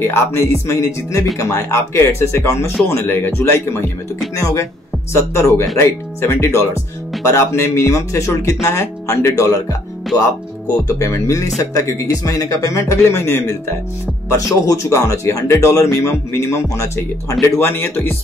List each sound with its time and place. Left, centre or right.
0.0 s speech: left
4.4 s speech: left
10.9 s speech: left
14.7 s speech: left
17.6 s speech: left